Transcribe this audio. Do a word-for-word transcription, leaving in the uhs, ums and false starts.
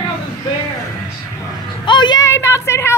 Oh yay, Mount Saint Helens!